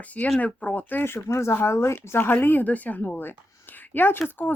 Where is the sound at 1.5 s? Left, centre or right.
Left.